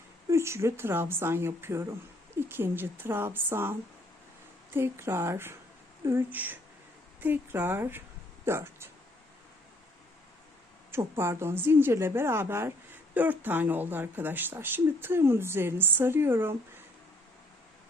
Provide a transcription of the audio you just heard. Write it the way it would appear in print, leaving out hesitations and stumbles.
Üçlü trabzan yapıyorum. İkinci trabzan, tekrar 3, tekrar 4. Çok pardon, zincirle beraber 4 tane oldu arkadaşlar. Şimdi tığımın üzerini sarıyorum.